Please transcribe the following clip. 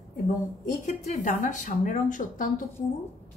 এবং এই ক্ষেত্রে ডানার সামনের অংশ অত্যন্ত পুরু।